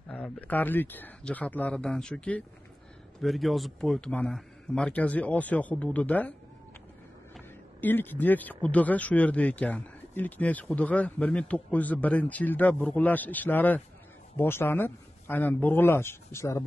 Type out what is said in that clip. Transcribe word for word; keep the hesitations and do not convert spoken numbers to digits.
Qiziqarlik jihatlaridan shuki, bu yerga yozib qo'yibdi mana, Markaziy Osiyo hududida ilk neft qudug'i shu yerda ekan. Ilk neft qudug'i bir ming to'qqiz yuz birinchi yilda burg'ulash ishlari boshlanib, aynan burg'ulash ishlari.